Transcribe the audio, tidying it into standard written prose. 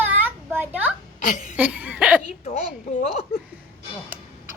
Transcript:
বড়। কি টক গো।